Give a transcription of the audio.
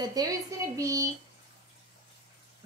That there is going to be